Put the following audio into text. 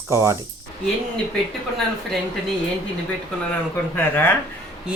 ఎన్ని పెట్టుకున్నాను ఫ్రంట్ని, ఏంటి ఇన్ని పెట్టుకున్నాను అనుకుంటున్నారా?